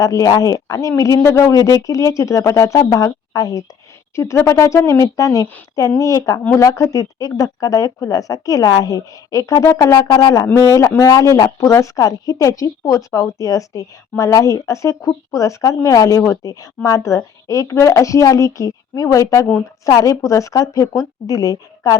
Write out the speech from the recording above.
आहे आणि मिलिंद गवळी देखील या चित्रपटाचा भाग आहेत. चित्रपटाच्या निमित्ताने त्यांनी एका मुलाखतीत एक धक्कादायक खुलासा केला आहे. एखाद्या कलाकाराला मिळालेला पुरस्कार ही त्याची पोचपावती असते. मलाही असे खूप पुरस्कार मिळाले होते. मात्र एक वेळ अशी आली की मी वैतागून सारे पुरस्कार फेकून दिले. कारण.